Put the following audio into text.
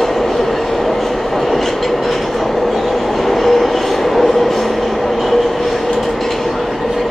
(no speech)